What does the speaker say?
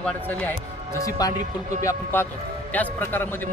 वाढत चालली आहे. जशी पांढरी फुलकोबी आपण पाहतो त्याच प्रकारामध्ये.